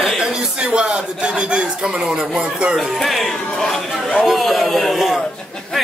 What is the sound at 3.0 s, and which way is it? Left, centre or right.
A man's voice, centre.